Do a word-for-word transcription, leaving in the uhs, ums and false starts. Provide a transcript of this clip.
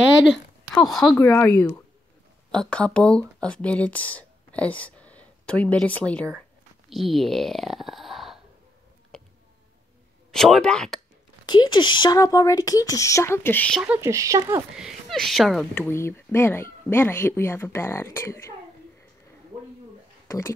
How hungry are you? A couple of minutes as three minutes later. Yeah. So we're back. Can you just shut up already? Can you just shut up? Just shut up. Just shut up. You shut up, dweeb. Man, I man, I hate when you have a bad attitude.